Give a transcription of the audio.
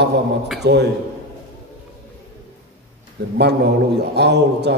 Lava ma totoe le mana o lo o i aao o lo.